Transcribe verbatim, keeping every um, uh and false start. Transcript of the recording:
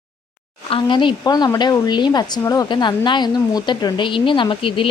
അങ്ങനെ ഇപ്പോൾ നമ്മുടെ ഉള്ളിയും പച്ചമുളകും ഒക്കെ നന്നായി ഒന്ന് മൂത്തിട്ടുണ്ട്. ഇനി നമുക്കിതിൽ.